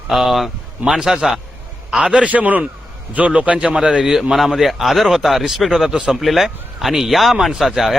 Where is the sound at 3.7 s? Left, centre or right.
Centre.